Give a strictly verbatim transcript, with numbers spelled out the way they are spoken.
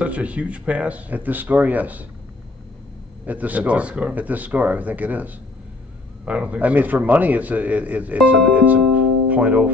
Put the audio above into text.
Such a huge pass? At this score, yes. At this At this score? score. At this score, I think it is. I don't think so. I mean, for money, it's a, it, it's it's a, it's a point oh.